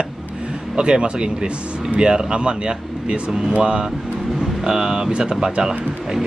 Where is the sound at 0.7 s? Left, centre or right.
Right.